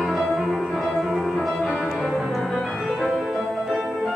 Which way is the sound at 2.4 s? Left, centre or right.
Centre.